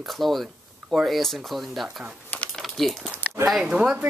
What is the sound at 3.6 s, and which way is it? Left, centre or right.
Speech, centre.